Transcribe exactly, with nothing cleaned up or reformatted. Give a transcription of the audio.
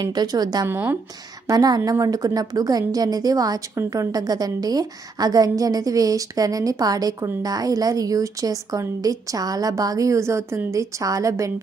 ఏంటో చూద్దాము. మన అన్నం వండుకున్నప్పుడు గంజి అనేది వాచుకుంటూ ఉంటాం కదండి. ఆ గంజి అనేది వేస్ట్గానే పాడేయకుండా ఇలా రీయూజ్ చేసుకోండి. చాలా బాగా యూజ్ అవుతుంది, చాలా బెనిఫిట్.